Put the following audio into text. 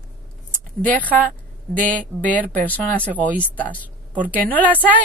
Deja de ver personas egoístas, porque no las hay.